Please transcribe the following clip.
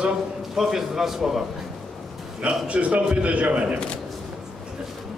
Powiedz dwa słowa. No, przystąpię do działania.